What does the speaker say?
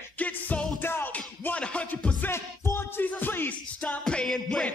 Get sold out 100% for Jesus. Please stop paying rent.